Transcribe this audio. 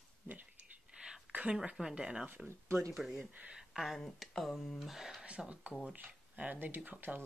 Notification. I couldn't recommend it enough. It was bloody brilliant, and so that was gorge. And they do cocktails.